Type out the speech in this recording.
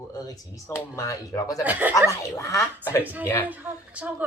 เอยสีส้มมาอีกเราก็จะแบบอะไรวะอะไรอย่างเงี้ย ชอบชอบ